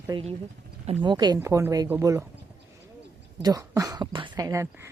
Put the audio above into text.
પડ્યું છે અને મોકે એને ફોન વાગ્યો, બોલો. જો પસાયડા.